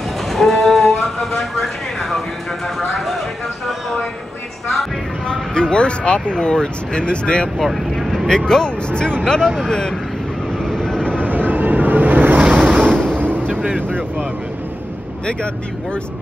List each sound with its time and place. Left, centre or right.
0.3 s a sound: centre
5.3 s speech: left
7.5 s vehicle: centre
8.3 s speech: centre
10.6 s vehicle: centre
11.2 s ocean: right
12.9 s a sound: left
13.5 s vehicle: right